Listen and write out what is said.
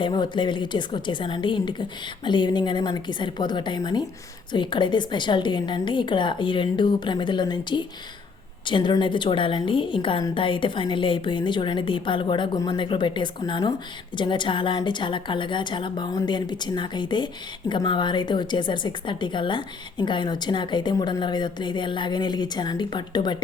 ఒత్తులే వెలిగించేసుకొచ్చేసానండి ఇంటికి. మళ్ళీ ఈవినింగ్ అనేది మనకి సరిపోతుంది టైం అని. సో ఇక్కడైతే స్పెషాలిటీ ఏంటంటే ఇక్కడ ఈ రెండు ప్రమిదల నుంచి చంద్రుడిని అయితే చూడాలండి. ఇంకా అంతా అయితే ఫైనల్లీ అయిపోయింది. చూడండి, దీపాలు కూడా గుమ్మం దగ్గర పెట్టేసుకున్నాను. నిజంగా చాలా అంటే చాలా కళగా చాలా బాగుంది అనిపించింది నాకైతే. ఇంకా మా వారైతే వచ్చేసారు 6:30 కల్లా. ఇంకా ఆయన వచ్చి నాకైతే 360 ఒత్తులు అయితే ఎలాగైనా వెలిగించానండి పట్టుబట్టి.